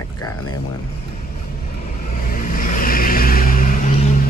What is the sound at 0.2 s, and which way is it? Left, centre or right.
Vehicle, centre.